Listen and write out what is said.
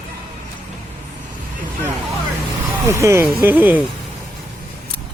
อื้อหือ